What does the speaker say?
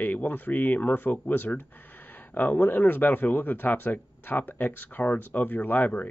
a 1/3 Merfolk Wizard. When it enters the battlefield, look at the top X cards of your library.